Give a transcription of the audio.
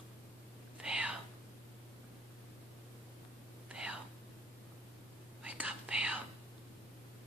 Phil. Phil. Wake up, Phil.